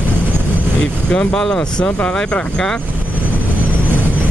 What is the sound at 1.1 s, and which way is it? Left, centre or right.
Speech, left.